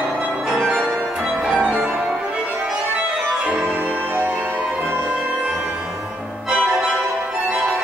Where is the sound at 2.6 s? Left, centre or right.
Right.